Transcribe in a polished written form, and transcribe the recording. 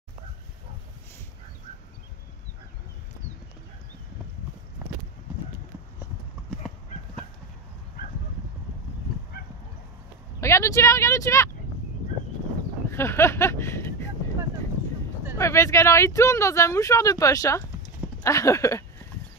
Regarde où tu vas, regarde où tu vas. Ouais, parce qu'alors il tourne dans un mouchoir de poche, hein.